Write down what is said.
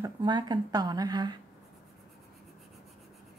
ว่ากันต่อนะคะ